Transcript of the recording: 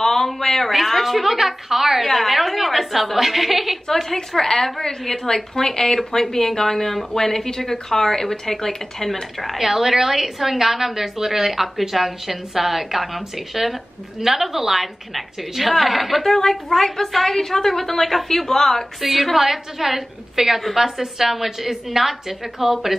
Long way around. These rich people got cars. Yeah, like they don't need the subway. So it takes forever to get to like point A to point B in Gangnam, when if you took a car, it would take like a 10-minute drive. Yeah, literally. So in Gangnam, there's literally Apgujeong, Shinsa, Gangnam Station. None of the lines connect to each other. But they're like right beside each other within like a few blocks. So you'd probably have to try to figure out the bus system, which is not difficult, but it's